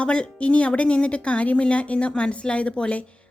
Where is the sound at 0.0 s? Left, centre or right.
Left.